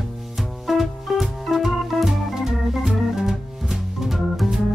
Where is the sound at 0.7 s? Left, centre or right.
Centre.